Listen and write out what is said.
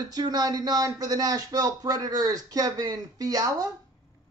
299 for the Nashville Predators, Kevin Fiala.